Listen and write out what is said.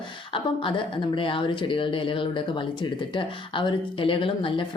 അപ്പം അത് നമ്മുടെ ആ ഒരു ചെടികളുടെ ഇലകളിലൂടെയൊക്കെ വലിച്ചെടുത്തിട്ട് ആ ഒരു ഇലകളും നല്ല